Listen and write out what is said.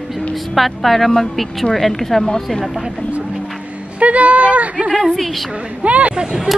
Spot para mag-picture and kasama ko sila. Pakita mo sila. Tada! May transition. Ito.